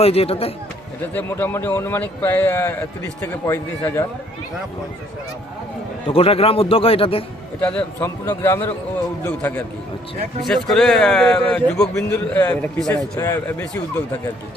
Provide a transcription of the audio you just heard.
হয়েছে এটাতে? এটাতে মোটামুটি অনুমানিক প্রায় 30 থেকে 35 হাজার। তো গোটা গ্রাম উদ্যোগ হয় এটাতে? এটা সম্পূর্ণ গ্রামের উদ্যোগ থাকে আর কি। বিশেষ করে যুবকবিন্দুর বিশেষ বেশি উদ্যোগ থাকে আর কি।